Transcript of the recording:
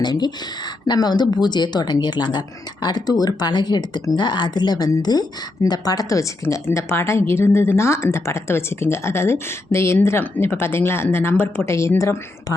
வணங்கி நம்ம வந்து பூஜையை தொடங்கிடலாங்க. அடுத்து ஒரு பலகை எடுத்துக்கோங்க. அதில் வந்து இந்த படத்தை வச்சுக்கோங்க. இந்த படம் இருந்ததுன்னா இந்த படத்தை வச்சுக்கோங்க. அதாவது இந்த எந்திரம் இப்போ பார்த்தீங்களா, இந்த நம்பர் போட்ட எந்திரம்.